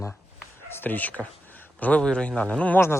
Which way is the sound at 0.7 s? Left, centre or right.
Left.